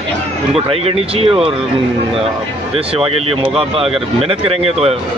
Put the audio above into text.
उनको ट्राई करनी चाहिए और देश सेवा के लिए मौका, अगर मेहनत करेंगे तो।